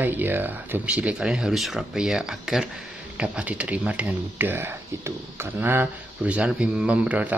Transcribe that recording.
Ya domisili kalian harus Surabaya agar dapat diterima dengan mudah gitu, karena perusahaan lebih memprioritaskan.